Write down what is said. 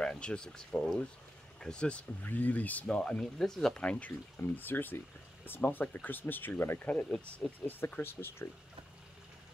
Branches exposed, because this really smell. I mean, this is a pine tree. I mean, seriously, it smells like the Christmas tree when I cut it. It's the Christmas tree.